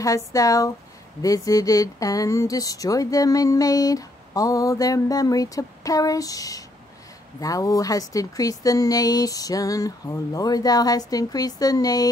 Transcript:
Hast thou visited and destroyed them and made all their memory to perish. Thou hast increased the nation, O Lord, thou hast increased the nation.